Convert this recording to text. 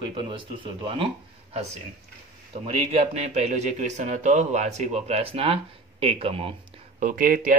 કોઈ પણ વસ્તુ શોધવાનું હશે. તો મળી ગયું આપણે પહેલો જે ક્વેશ્ચન હતો, વાર્ષિક વપરાશના એકમો. ઓકે, ત્યાર.